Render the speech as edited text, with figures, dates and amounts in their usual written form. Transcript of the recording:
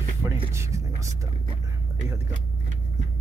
Frente, esse negócio atrapalha. Peraí, Rodrigão.